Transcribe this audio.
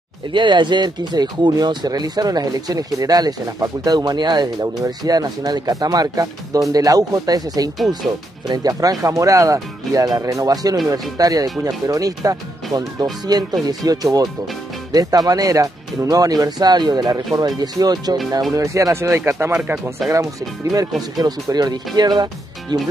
El día de ayer, 15 de junio, se realizaron las elecciones generales en la Facultad de Humanidades de la Universidad Nacional de Catamarca, donde la UJS se impuso frente a Franja Morada y a la Renovación Universitaria de Cuña Peronista con 218 votos. De esta manera, en un nuevo aniversario de la Reforma del 18, en la Universidad Nacional de Catamarca consagramos el primer consejero superior de izquierda y un